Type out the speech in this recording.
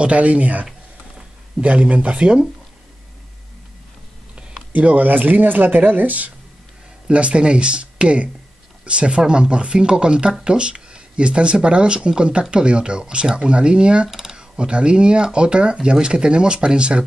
Otra línea de alimentación. Y luego las líneas laterales las tenéis que se forman por 5 contactos y están separados un contacto de otro. O sea, una línea, otra línea, otra. Ya veis que tenemos para